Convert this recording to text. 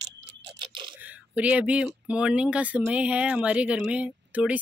और ये अभी मॉर्निंग का समय है, हमारे घर में थोड़ी।